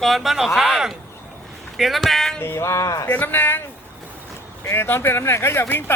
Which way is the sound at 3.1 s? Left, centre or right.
Left.